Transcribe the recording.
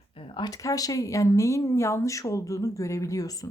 Artık her şey, yani neyin yanlış olduğunu görebiliyorsunuz.